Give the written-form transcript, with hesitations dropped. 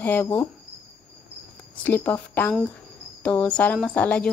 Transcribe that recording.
है वो slip of tongue. तो सारा मसाला जो।